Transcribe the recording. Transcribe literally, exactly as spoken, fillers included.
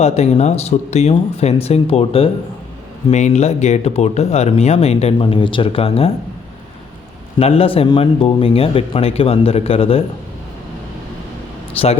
பார்த்தீங்கன்னா சுற்றியும் ஃபென்சிங் போட்டு மெயினில் கேட்டு போட்டு அருமையாக மெயின்டைன் பண்ணி வச்சுருக்காங்க. நல்ல செம்மண் பூமிங்க விற்பனைக்கு வந்திருக்கிறது. சக.